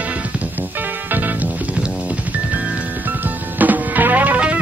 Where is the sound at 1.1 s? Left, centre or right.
Right.